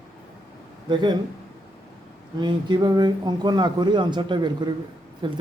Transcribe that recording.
দেখেন, আমি কীভাবে অঙ্ক না করি আনসারটা বের করে ফেলতে।